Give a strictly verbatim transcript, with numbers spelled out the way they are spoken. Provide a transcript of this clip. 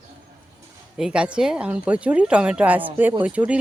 এই গাছে এখন প্রচুরই টমেটো আসবে, প্রচুরই।